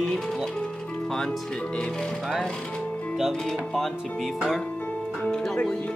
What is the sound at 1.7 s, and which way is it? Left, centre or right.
Speech, centre.